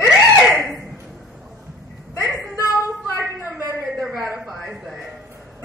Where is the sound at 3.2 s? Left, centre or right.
Right.